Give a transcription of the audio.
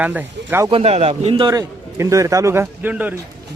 कांदा आहे. गाव कोणता दादा आपलं? इंदोरे. इंदोर, तालुका? दिंडोरी.